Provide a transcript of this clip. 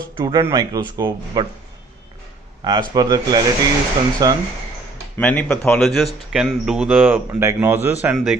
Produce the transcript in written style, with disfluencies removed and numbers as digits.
Student microscope, but as per the clarity is concerned, many pathologists can do the diagnosis and they